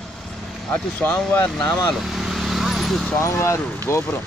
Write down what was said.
అటు స్వామివారి నామాలు, ఇటు స్వామివారు గోపురం.